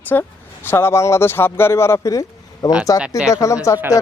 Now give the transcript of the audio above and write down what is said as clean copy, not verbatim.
সারা Bangladesh half গাড়ি ভাড়া free এবং চারটি দেখালাম, চারটে।